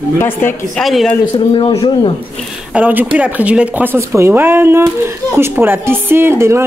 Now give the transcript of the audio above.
Pastèque. Ah, il est là, le melon jaune. Alors du coup, il a pris du lait de croissance pour Ewan, couche pour la piscine, des lingettes.